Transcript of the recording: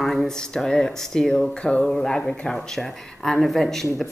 Mines, steel, coal, agriculture, and eventually the